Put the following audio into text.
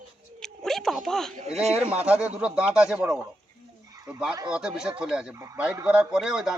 ওরে বাবা! এদের মাথাতে দুটো দাঁত আছে বড় বড়, তো ওতে বিষের থলে আছে। বাইট করার পরে ওই দাঁত।